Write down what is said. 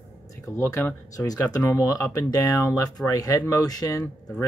Take a look at him. So he's got the normal up and down, left, right head motion.